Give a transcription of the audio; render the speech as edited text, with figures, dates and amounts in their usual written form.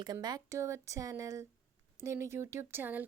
Welcome back to our channel. నేను YouTube channel.